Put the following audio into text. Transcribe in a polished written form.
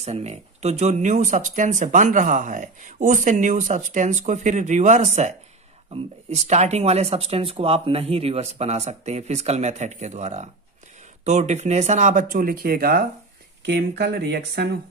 में। तो जो न्यू सब्सटेंस बन रहा है उस न्यू सब्सटेंस को फिर रिवर्स, स्टार्टिंग वाले सब्सटेंस को आप नहीं रिवर्स बना सकते हैं फिजिकल मेथड के द्वारा। तो डिफिनेशन आप बच्चों लिखिएगा, केमिकल रिएक्शन।